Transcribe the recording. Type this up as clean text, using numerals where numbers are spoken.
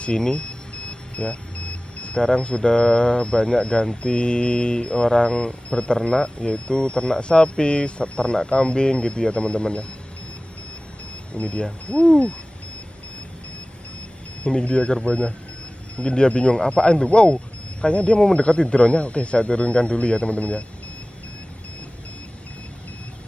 Sini ya. Sekarang sudah banyak ganti orang berternak, yaitu ternak sapi, ternak kambing gitu ya teman-teman ya. Ini dia. Ini dia kerbaunya. Mungkin dia bingung apaan tuh. Wow, kayaknya dia mau mendekati drone-nya. Oke, saya turunkan dulu ya teman-teman ya.